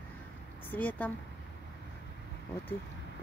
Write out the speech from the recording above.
цветом. Вот и.